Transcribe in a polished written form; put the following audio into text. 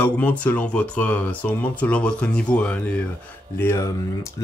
Ça augmente selon votre niveau, hein,